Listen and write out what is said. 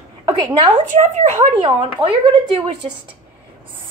Okay, now that you have your hoodie on, all you're gonna do is just